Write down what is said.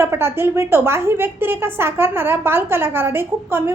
चित्रपटातील विठोबा ही व्यक्तिरेखा साकारणाऱ्या बालकलाकाराने खूप कमी.